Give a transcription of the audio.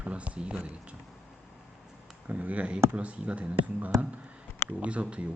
플러스 2가 되겠죠. 그럼 여기가 a 플러스 2가 되는 순간 여기서부터.